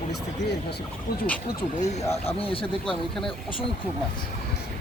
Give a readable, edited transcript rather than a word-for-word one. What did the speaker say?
পরিস্থিতি এপাশে প্রচুর প্রচুর। এই আমি এসে দেখলাম এখানে অসংখ্য মাছ।